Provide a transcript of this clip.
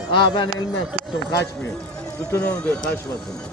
Aa, ben elimden tuttum, kaçmıyor. Tutun onu diyor, kaçmasın.